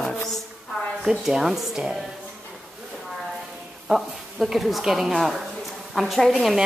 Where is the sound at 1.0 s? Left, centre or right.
Centre.